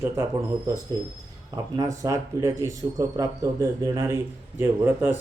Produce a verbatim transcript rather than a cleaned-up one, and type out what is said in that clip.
पण होत असते. आपणास सात पिढ्याचे सुख प्राप्त देणारी जे व्रत.